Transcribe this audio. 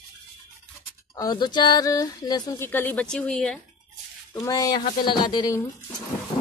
और 2-4 लहसुन की कली बची हुई है तो मैं यहाँ पे लगा दे रही हूँ।